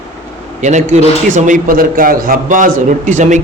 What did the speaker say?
எனக்கு ரொட்டி சமைப்பதற்காக ஹப்பாஸ் ரொட்டி.